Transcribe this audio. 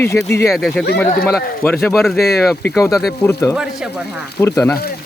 शेती जी आहे त्या शेतीमध्ये तुम्हाला वर्षभर जे पिकवता ते पुरतं? वर्षभर हा. पुरतं ना?